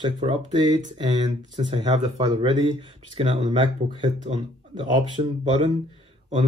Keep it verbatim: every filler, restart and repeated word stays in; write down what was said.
Check for updates, and since I have the file already, I'm just gonna on the MacBook hit on the option button. On